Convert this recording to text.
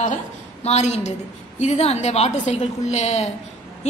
மாறுகின்றது. இதுதான் அந்த வாட்டர் சைக்கிள்குள்ள.